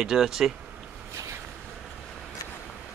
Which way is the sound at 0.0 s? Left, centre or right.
Centre.